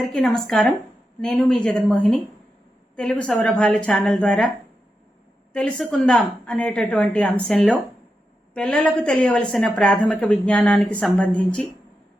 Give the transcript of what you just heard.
అందరికీ నమస్కారం. నేను మీ జగన్మోహిని. తెలుగు సౌరభాలు ఛానల్ ద్వారా తెలుసుకుందాం అనేటటువంటి అంశంలో పిల్లలకు తెలియవలసిన ప్రాథమిక విజ్ఞానానికి సంబంధించి